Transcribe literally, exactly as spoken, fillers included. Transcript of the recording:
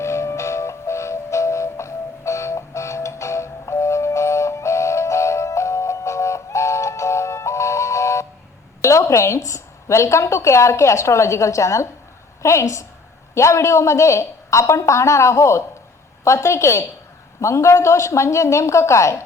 Hello friends, welcome to K R K Astrological channel. Friends, या व्हिडिओमध्ये आपण पाहणार आहोत पत्रिकेत मंगळ दोष म्हणजे नेमकं काय.